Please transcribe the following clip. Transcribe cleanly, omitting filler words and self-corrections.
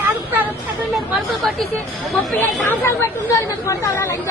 మీద బల్బులు కొట్టేసి 35 సంవత్సరాలు బట్టి ఉన్నోళ్ళ మీద కొడతావు.